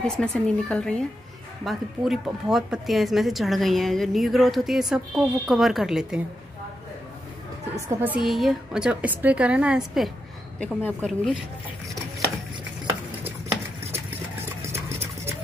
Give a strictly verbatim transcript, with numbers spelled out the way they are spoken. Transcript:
इसमें से नहीं निकल रही हैं, बाकी पूरी बहुत पत्तियां इसमें से झड़ गई हैं। जो न्यू ग्रोथ होती है सबको वो कवर कर लेते हैं। तो इसका बस यही है। और जब स्प्रे करें ना इस पर, देखो मैं अब करूँगी।